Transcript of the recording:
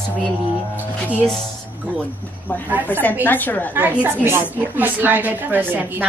Really is good. 100% natural. It is 100%.